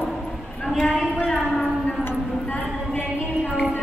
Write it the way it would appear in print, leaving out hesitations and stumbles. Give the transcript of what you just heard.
Mangyari po lamang na magpunta sa check-in counter.